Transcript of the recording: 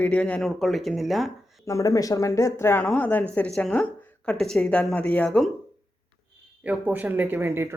Video ഞാൻ ഉൾക്കൊള്ളിക്കുന്നില്ല. നമ്മുടെ measurement എത്രയാണോ അതനുസരിച്ചങ്ങ് കട്ട് ചെയ്താൽ മതിയാകും. യോക്ക് പോർഷനിലേക്ക് വേണ്ടിയിട്ടുള്ള.